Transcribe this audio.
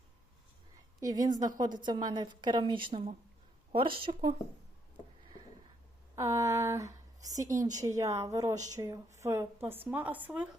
І він знаходиться в мене в керамічному горщику. А всі інші я вирощую в пластмасових.